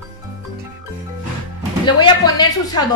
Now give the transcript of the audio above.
Le voy a poner sus